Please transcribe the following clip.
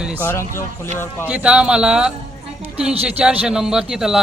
तिथं आम्हाला 300-400 नंबर तिथं.